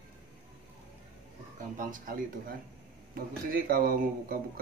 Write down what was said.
Gampang sekali itu kan. Bagus sih kalau mau buka-buka.